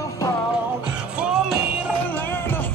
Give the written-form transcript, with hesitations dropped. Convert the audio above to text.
For me to learn to.